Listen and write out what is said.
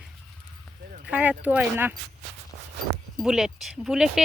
খায়া তো হয় না। বুলেট বুলেটে।